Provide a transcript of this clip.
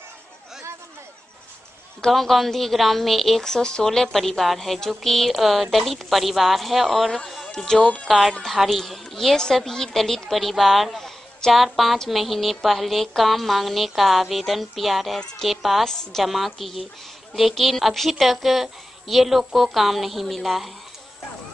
गांव गांधी ग्राम में 116 परिवार है जो कि दलित परिवार है और जॉब कार्ड धारी है। ये सभी दलित परिवार 4-5 महीने पहले काम मांगने का आवेदन PRS के पास जमा किए, लेकिन अभी तक ये लोग को काम नहीं मिला है।